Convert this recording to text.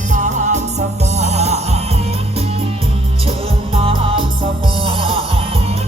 ตามสบาย เชิญตามสบาย